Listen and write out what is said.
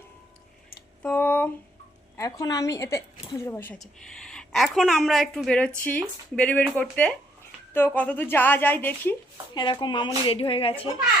তো এখন আমি এতে খুচরো পয়সা আছে। এখন আমরা একটু বেরোচ্ছি বেরু বেরু করতে। তো কতদূর যাওয়া যায় দেখি। এরকম মামুনি রেডি হয়ে গেছে।